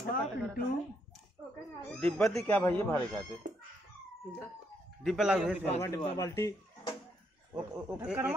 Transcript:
डिब्बा दी क्या भैया भरे खाते? डिब्बा लाओ। डिब्बा बाल्टी।